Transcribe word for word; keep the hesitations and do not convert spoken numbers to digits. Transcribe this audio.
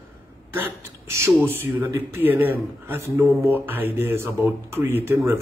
That shows you that the P N M has no more ideas about creating revenue.